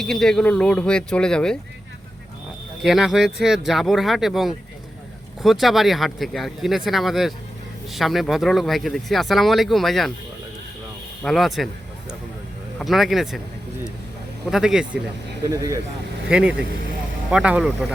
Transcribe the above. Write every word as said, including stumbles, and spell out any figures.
কিন্তু এগুলো লোড হয়ে চলে যাবে। কেনা হয়েছে জাবরহাট এবং খোঁচাবাড়ি হাট থেকে, আর কিনেছেন আমাদের সামনে ভদ্রলোক ভাইকে দেখছি। আসসালামু আলাইকুম ভাইজান, ভালো আছেন? আপনারা কিনেছেন? কোথা থেকে এসেছিলেন? ফেনী থেকে। কটা হলো টোটাল?